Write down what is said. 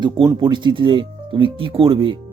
কিন্তু কোন পরিস্থিতিতে তুমি কি করবে।